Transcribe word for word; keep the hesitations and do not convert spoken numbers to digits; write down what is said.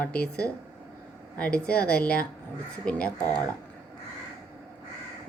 Notice അടിച്ച് അതെല്ലാം അടിച്ച് പിന്നെ കോളം.